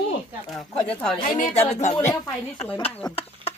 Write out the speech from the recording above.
ค่อยจะถอด ให้แม่เปิดดูแล้วไฟนี่สวยมากเลย